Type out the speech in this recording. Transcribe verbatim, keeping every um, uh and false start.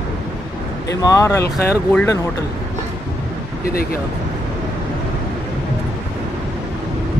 इमार अल खैर golden hotel, ये देखिए आप।